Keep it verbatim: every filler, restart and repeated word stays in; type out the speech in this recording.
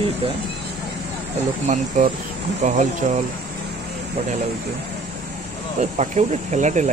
ଏଇଟା ଲୋକମାନଙ୍କର ଗହଲ ଚହଲ ବଢ଼ିଆ ଲାଗୁଛେ। ତ ପାଖେ ଗୋଟେ ଠେଲାଟେ।